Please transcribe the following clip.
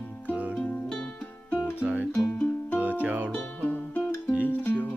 个人我，不在同个角落，依旧。